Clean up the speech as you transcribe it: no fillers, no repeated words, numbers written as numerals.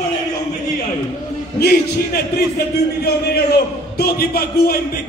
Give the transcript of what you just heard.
Erion Veliaj, 132 milion euro do t'i paguajmë.